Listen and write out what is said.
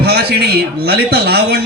Bhashini Lalitha Lavanya.